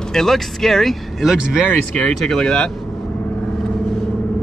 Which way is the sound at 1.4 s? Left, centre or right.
Centre.